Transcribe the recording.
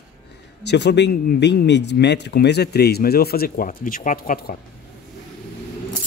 Se eu for bem, bem métrico mesmo é 3, mas eu vou fazer 4. 24, 4, 4.